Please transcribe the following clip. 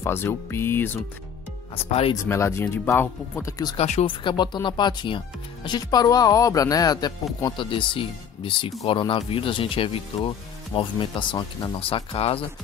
Fazer o piso, as paredes meladinhas de barro, por conta que os cachorros ficam botando a patinha. A gente parou a obra, né? Até por conta desse coronavírus, a gente evitou movimentação aqui na nossa casa.